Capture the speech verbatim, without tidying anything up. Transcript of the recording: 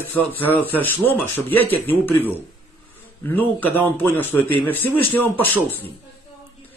Царь Шлома, чтобы я тебя к нему привел. Ну, когда он понял, что это имя Всевышнего, он пошел с ним.